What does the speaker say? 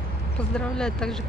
Поздравляю также.